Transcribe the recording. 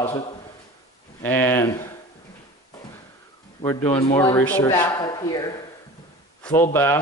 And we're doing more There's one full research. bath up here. Full bath.